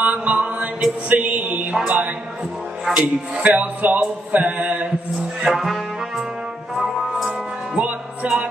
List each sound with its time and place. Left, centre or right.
0.0 s music: right
1.9 s mantra: right
3.0 s music: right
4.0 s mantra: right
5.4 s brass instrument: centre
7.7 s music: right